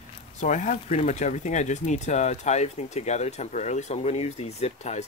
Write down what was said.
So I have pretty much everything. I just need to tie everything together temporarily, so I'm going to use these zip ties.